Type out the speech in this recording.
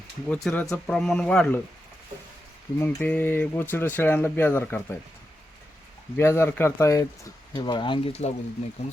गोचिराचं प्रमाण वाढलं की मग ते गोचिडं शेळ्यांना बेजार करतायत, बेजार करतायत. हे बघा, अंगीच लागू देत नाही.